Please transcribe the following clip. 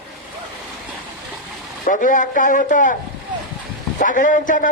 बघूया काय होतं. सगळ्यांच्या.